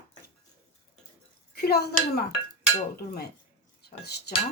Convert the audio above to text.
Külahlarıma doldurmaya çalışacağım.